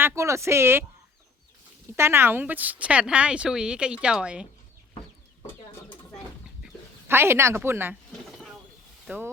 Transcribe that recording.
กูเหรอสิ อีตาหนาวมึงไปแชทให้ชุยกับอีจอย ไผเห็นนางกระปุ่นนะ โต